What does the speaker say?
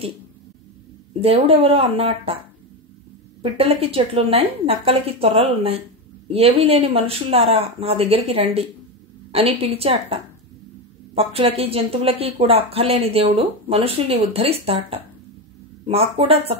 దేవుడెవరో అన్నట్ట, పిట్టలకి చెట్లున్నాయి, నక్కలకి తొర్రలున్నాయి, ఏమీ లేని మనుషుల్లారా నా దగ్గరికి రండి అని పిలిచాట. పక్షులకి జంతువులకి కూడా అక్కర్లేని దేవుడు మనుషుల్ని ఉద్ధరిస్తాట. మాకు కూడా.